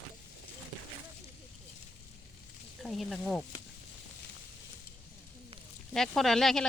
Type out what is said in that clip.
ไข่เห็ดละโงก แลกพอได้แลกเห็ดละ